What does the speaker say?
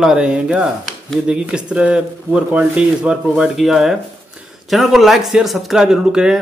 ला रहे हैं क्या? ये देखिए किस तरह पुअर क्वालिटी इस बार प्रोवाइड किया है। चैनल को like share subscribe जरूर करें।